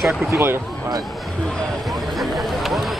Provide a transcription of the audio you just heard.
Check with you later. All right.